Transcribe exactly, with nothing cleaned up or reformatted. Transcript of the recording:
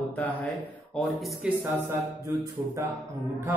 होता है और इसके साथ साथ जो छोटा अंगूठा।